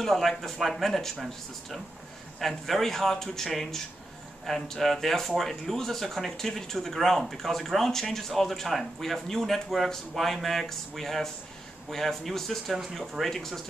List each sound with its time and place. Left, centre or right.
0.0 s speech: centre